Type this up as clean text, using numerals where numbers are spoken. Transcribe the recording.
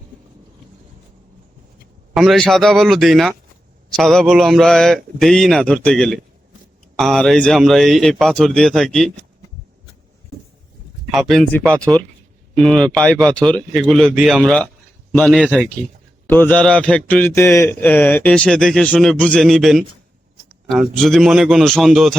আমরা এই সাদা বালু দিই না, সাদা বালু আমরা দেই না ধরতে গেলে। আর এই যে আমরা এই পাথর দিয়ে থাকি, হাফ ইঞ্চি পাথর, পাই পাথর, এগুলো দিয়ে আমরা বানিয়ে থাকি। তো যারা ফ্যাক্টরিতে এসে দেখে শুনে বুঝে নিবেন, যদি মনে কোনো সন্দেহ থাকে।